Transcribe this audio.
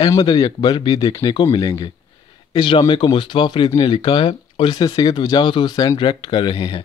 अहमद अली अकबर भी देखने को मिलेंगे। इस ड्रामे को मुस्तफ़ा फरीद ने लिखा है और इसे सैयद वजाहत हुसैन डायरेक्ट कर रहे हैं।